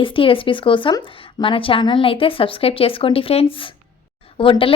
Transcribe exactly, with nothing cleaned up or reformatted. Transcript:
Tasty recipes కోసం మన ఛానల్ని అయితే సబ్స్క్రైబ్ చేసుకోండి ఫ్రెండ్స్. వంటలు.